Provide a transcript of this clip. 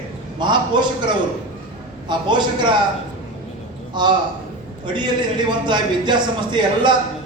ಮಹಾಪೋಷಕರವರು. ಆ ಪೋಷಕರ ಆ ಅಡಿಯಲ್ಲಿ ನಡೆಯುವಂತಹ ವಿದ್ಯಾಸಂಸ್ಥೆ ಎಲ್ಲ.